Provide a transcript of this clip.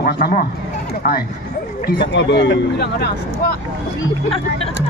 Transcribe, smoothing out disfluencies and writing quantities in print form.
Ong·atnamo. Hai.